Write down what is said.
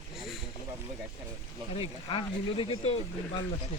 আরে ঘাসগুলো দেখে তো ভালো লাগছে।